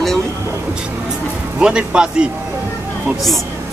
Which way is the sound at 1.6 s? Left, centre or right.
Centre.